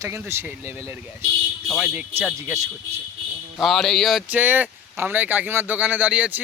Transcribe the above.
এটা কিন্তু সেই লেভেলের গ্যাস, সবাই দেখছে আর জিজ্ঞেস করছে। আর এই হচ্ছে আমরা এই কাকিমার দোকানে দাঁড়িয়েছি।